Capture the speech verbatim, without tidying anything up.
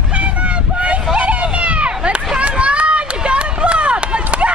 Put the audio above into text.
Come on, boys, get in there! Let's go, line! You got a block! Let's go!